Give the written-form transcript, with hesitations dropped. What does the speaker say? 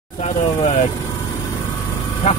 Out of.